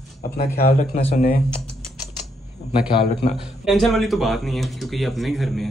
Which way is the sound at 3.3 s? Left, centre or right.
Centre.